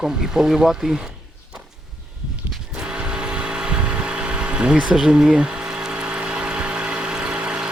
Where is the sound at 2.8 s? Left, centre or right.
Centre.